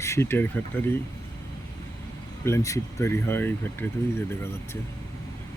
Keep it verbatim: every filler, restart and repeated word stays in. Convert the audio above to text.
শিটের factory, plane sheet তৈরি হয় এই ফ্যাক্টরিতে, যে দেখা যাচ্ছে।